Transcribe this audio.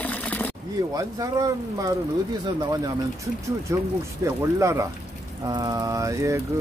이 완사란 말은 어디서 나왔냐면 춘추 전국시대 월나라의 그